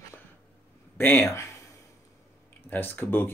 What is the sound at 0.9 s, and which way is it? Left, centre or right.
Speech, left.